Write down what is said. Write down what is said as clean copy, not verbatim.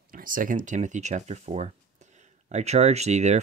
2 Timothy chapter 4. I charge thee